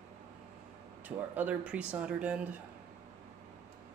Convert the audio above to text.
To our other pre-soldered end.